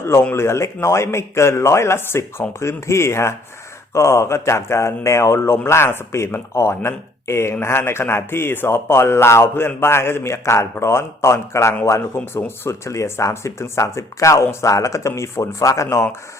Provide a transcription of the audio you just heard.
ลงเหลือเล็กน้อยไม่เกิน10%ของพื้นที่ฮะ ก็จากแนวลมล่าง speed มันอ่อนนั่นเองนะฮะในขณะที่สปลาวเพื่อนบ้านก็จะมีอากาศร้อนตอนกลางวันอุณหภูมิสูงสุดเฉลี่ย 30-39 องศา แล้วก็จะมีฝนฟ้าคะนอง